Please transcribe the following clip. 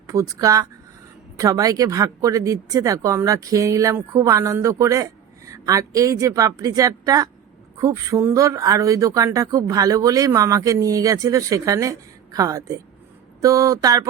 ফুচকা সবাইকে ভাগ করে দিচ্ছে। দেখো আমরা খেয়ে নিলাম খুব আনন্দ করে। আর এই যে পাপড়ি চাটটা খুব সুন্দর, আর ওই দোকানটা খুব ভালো বলেই মামাকে নিয়ে গেছিলো সেখানে খাওয়াতে। তো তারপর।